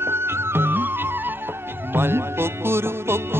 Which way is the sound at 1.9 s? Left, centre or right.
Right.